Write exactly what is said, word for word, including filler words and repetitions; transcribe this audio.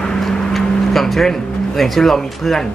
อย่างเช่น อย่างเช่นเรามีเพื่อน